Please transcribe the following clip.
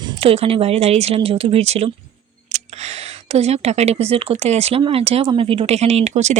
তো এখানে বাইরে দাঁড়িয়েছিলাম যেহেতু ভিড় ছিল। তো যাই হোক, টাকা ডিপোজিট করতে গেছিলাম। আর যাই হোক, আমার ভিডিওটা এখানে এন্ড করছি।